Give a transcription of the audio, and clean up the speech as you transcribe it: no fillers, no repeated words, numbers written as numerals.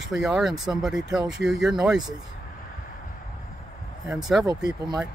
Actually are, and somebody tells you you're noisy. And several people might